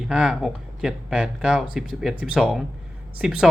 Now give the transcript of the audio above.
5 6 7 8 9 10 11 12 12